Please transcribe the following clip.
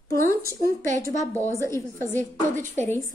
Plante um pé de babosa e vai fazer toda a diferença.